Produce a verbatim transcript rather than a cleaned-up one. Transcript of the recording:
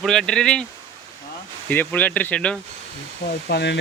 ఎప్పుడు కట్టిర్రు ఇది? ఇది ఎప్పుడు కట్టిర్రు షెడ్? పన్నెండు.